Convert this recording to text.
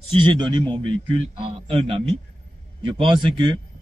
Si j'ai donné mon véhicule à un ami, je pense que